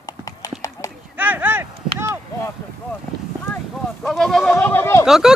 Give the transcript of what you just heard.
Hey, hey, go! Go, go, go, go, go, go, go! Go, go,